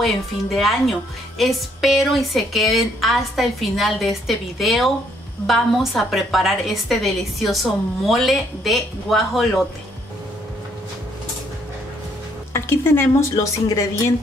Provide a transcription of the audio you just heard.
En fin de año. Espero y se queden hasta el final de este video. Vamos a preparar este delicioso mole de guajolote. Aquí tenemos los ingredientes.